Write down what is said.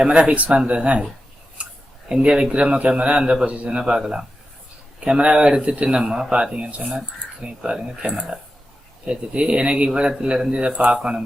Camera fix பண்ணுறது தான் இது. எங்கே வைக்கிறோமோ கேமரா அந்த பொசிஷனை பார்க்கலாம். கேமராவை எடுத்துட்டு நம்ம பார்த்தீங்கன்னு சொன்னால் பாருங்கள், கேமரா எடுத்துட்டு எனக்கு இவ்விடத்துலேருந்து இதை பார்க்கணும்.